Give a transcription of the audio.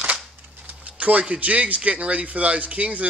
Koika jigs, getting ready for those kings.